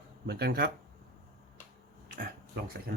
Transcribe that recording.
เหมือนกันครับ อ่ะลองใส่กัน